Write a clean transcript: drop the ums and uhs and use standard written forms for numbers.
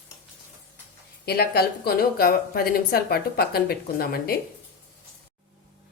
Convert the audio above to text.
ఇలా కలుపుకొని ఒక 10 నిమిషాల పాటు పక్కన పెట్టుకుందామండి.